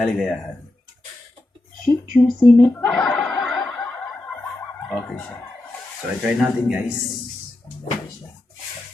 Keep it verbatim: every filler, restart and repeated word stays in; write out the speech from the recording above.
Kaligayahan. Okay siya. So, I try natin, guys. Okay siya.